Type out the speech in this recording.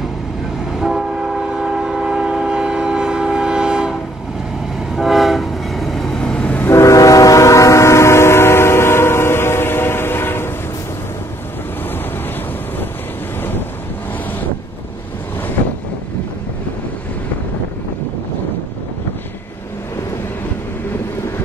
(no speech)